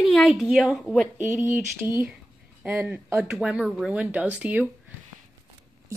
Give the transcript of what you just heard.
Any idea what ADHD and a Dwemer ruin does to you?